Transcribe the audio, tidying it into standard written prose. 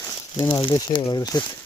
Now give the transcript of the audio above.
Genelde şey var arkadaşlar.